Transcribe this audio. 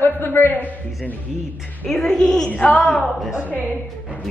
What's the verdict? He's in heat. He's in heat. He's in heat. Oh, okay. Listen,